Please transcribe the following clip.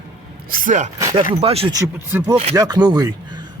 Все, як ви бачите, ціпок як новий.